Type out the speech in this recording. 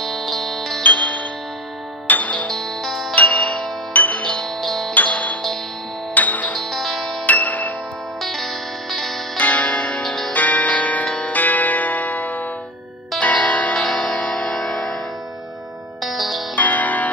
(no speech)